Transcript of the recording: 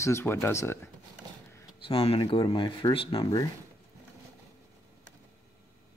This is what does it. So I'm going to go to my first number.